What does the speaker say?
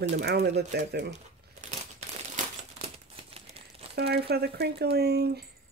Them. I only looked at them. Sorry for the crinkling.